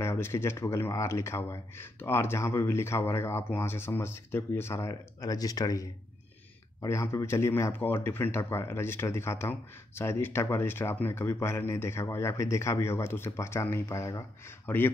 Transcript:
है और इसके जस्ट बगल में are लिखा हुआ है। तो are जहाँ पर भी लिखा हुआ रहेगा आप वहाँ से समझ सकते हो कि ये सारा रजिस्टर ही है। और यहाँ पे भी चलिए मैं आपको और डिफरेंट टाइप का रजिस्टर दिखाता हूँ। शायद इस टाइप का रजिस्टर आपने कभी पहले नहीं देखा होगा या फिर देखा भी होगा तो उसे पहचान नहीं पाएगा। और ये।